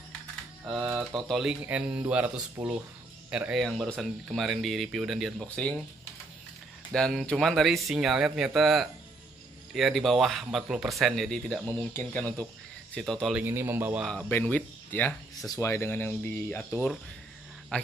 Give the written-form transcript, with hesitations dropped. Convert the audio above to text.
Totolink N210 RE yang barusan kemarin di review dan di unboxing. Dan cuman tadi sinyalnya ternyata ya di bawah 40%, jadi tidak memungkinkan untuk si Totolink ini membawa bandwidth ya sesuai dengan yang diatur.